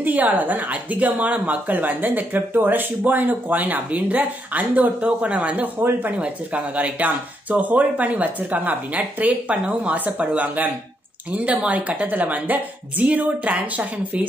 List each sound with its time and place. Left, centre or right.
0.0 s speech: right